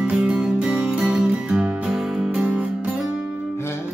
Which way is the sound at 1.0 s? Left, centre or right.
Centre.